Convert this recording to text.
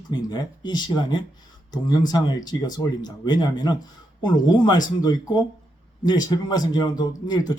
분인데 이 시간에 동영상을 찍어서 올립니다. 왜냐하면 오늘 오후 말씀도 있고 내일 새벽 말씀 지나면 또 내일 또.